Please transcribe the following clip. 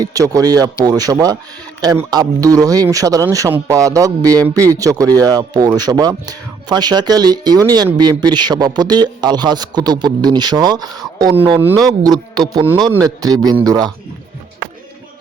চকরিয়া পৌরসভা, এম আব্দুর রহিম, সাধারণ সম্পাদক, বিএনপি চকরিয়া পৌরসভা, ফাঁসিয়াখালী ইউনিয়ন বিএনপির সভাপতি আলহাজ কুতুবউদ্দিন সহ অন্যান্য গুরুত্বপূর্ণ নেতৃবৃন্দরা।